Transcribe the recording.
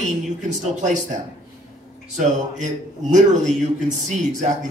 You can still place them. So it literally, you can see exactly.